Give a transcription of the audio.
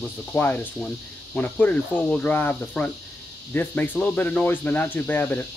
Was the quietest one. When I put it in four-wheel drive, the front diff makes a little bit of noise, but not too bad, but it